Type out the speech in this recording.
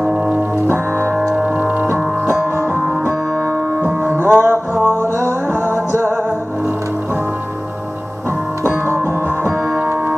And I thought I died.